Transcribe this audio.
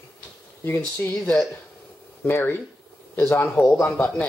You can see that Mary is on hold on button A.